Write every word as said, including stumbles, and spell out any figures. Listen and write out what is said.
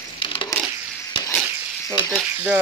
So that's the